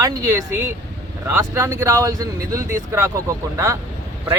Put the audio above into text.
చేసి రాష్ట్రానికి రావాల్సిన నిధులు తీసుకురాకోకుండా.